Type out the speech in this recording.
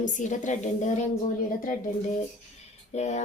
സിയുടെ ത്രെഡ് ഉണ്ട്, രംഗോലിയുടെ ത്രെഡ് ഉണ്ട്.